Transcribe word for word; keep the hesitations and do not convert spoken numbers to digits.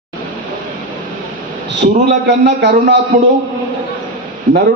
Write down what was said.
సురుల కన్నా కరుణాత్ముడు నరుడు.